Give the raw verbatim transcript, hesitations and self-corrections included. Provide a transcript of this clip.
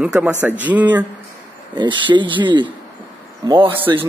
Muito amassadinha, é cheio de morsas.